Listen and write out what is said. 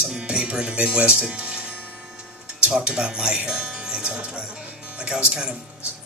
Some paper in the Midwest that talked about my hair. They talked about it. Like I was kind of